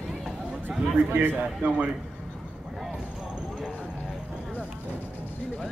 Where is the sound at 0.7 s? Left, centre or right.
Right.